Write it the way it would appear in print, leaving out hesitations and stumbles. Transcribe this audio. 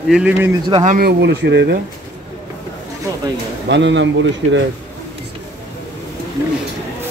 50 mingni ichida hamma yo'q bo'lishi kerakda. Banan ham bo'lishi kerak.